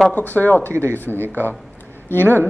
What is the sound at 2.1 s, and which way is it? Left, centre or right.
Speech, left.